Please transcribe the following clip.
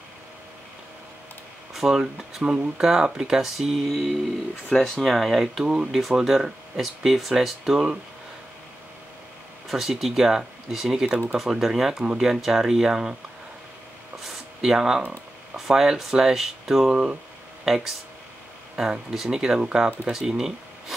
Membuka aplikasi flashnya, yaitu di folder SP Flash Tool versi 3. Di sini kita buka foldernya, kemudian cari yang file Flash Tool X. Nah, di sini kita buka aplikasi ini.